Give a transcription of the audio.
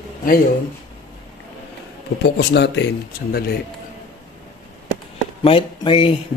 Ngayon, pupokus natin, sandali. May